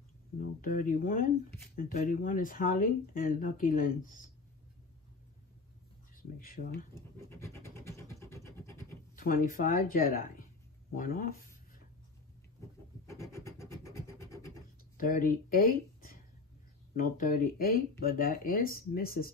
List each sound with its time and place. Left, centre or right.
0.4 s speech: left
6.4 s speech: left
7.0 s vehicle: centre
9.1 s speech: left
13.1 s rub: centre
15.0 s speech: left